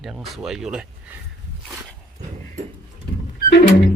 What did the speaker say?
ยังสวยอยู่เลย